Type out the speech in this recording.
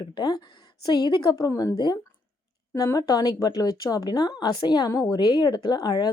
விட்டுக்கிட்டேன். So இதுக்கப்புறம் வந்து நம்ம டானிக் பாட்டில் வச்சோம் அப்படின்னா அசையாமல் ஒரே இடத்துல அழகாக.